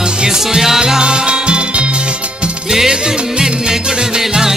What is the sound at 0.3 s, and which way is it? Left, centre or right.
Music, centre.